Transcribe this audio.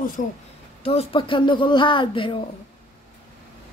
Stavo spaccando con l'albero.